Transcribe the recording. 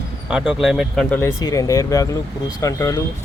Auto climate control AC, రెండు air బ్యాగులు, cruise control.